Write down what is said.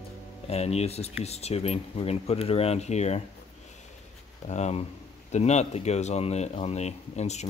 And use this piece of tubing. We're going to put it around here. The nut that goes on the instrument.